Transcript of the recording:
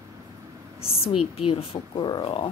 Sweet, beautiful girl.